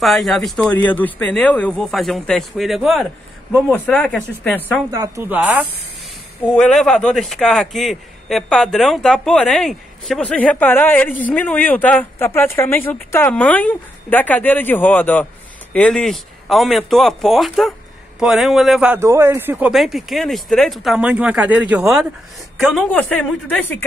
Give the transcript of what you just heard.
Faz a vistoria dos pneus, eu vou fazer um teste com ele agora. Vou mostrar que a suspensão tá tudo a. O elevador desse carro aqui é padrão, tá? Porém, se vocês reparar, ele diminuiu, tá? Tá praticamente do tamanho da cadeira de roda, ó. Ele aumentou a porta, porém o elevador ele ficou bem pequeno, estreito, o tamanho de uma cadeira de roda. Que eu não gostei muito desse carro.